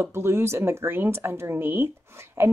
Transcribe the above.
blues and the greens underneath. And